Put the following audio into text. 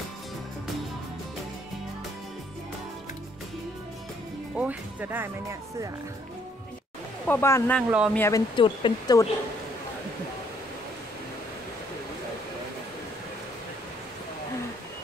โอ้ยจะได้ไหมเนี่ยเสื้อ พ่อบ้านนั่งรอเมียเป็นจุดเป็นจุด